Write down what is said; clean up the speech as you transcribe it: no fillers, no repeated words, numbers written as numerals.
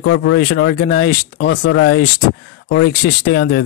Corporation organized, authorized, or existing under